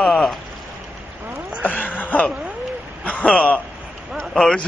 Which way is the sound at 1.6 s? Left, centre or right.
Left.